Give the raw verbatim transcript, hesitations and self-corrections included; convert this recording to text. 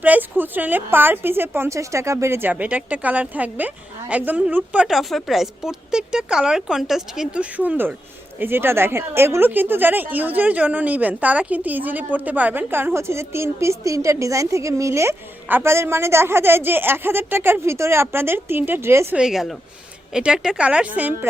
Price খুচরা নিলে পার পিসে পঞ্চাশ টাকা বেড়ে যাবে। এটা একটা কালার থাকবে, একদম লুটপাট অফার প্রাইস। প্রত্যেকটা কালার কন্ট্রাস্ট কিন্তু সুন্দর। এই যেটা দেখেন, এগুলো কিন্তু যারা ইউজের জন্য নেবেন তারা কিন্তু ইজিলি পড়তে পারবেন, কারণ হচ্ছে যে তিন পিস তিনটা ডিজাইন থেকে মিলে আপনাদের মানে দেখা যায় যে এক হাজার টাকার ভিতরে আপনাদের তিনটে ড্রেস হয়ে গেল। এটা একটা কালার, সেম।